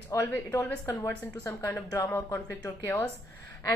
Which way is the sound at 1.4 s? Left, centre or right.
Left.